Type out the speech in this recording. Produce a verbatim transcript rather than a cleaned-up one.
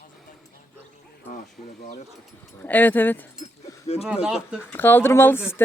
Ha şöyle bağlayak çekiyor. Evet evet. Buna da attık. Kaldırmalı sistem.